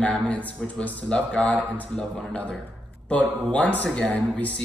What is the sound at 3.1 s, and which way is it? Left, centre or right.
Speech, left.